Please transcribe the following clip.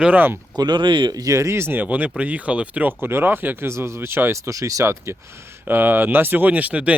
Кольори є різні, вони приїхали в трьох кольорах, як і зазвичай 160-ки. На сьогоднішній день.